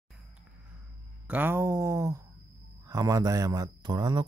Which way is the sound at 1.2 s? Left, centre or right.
Centre.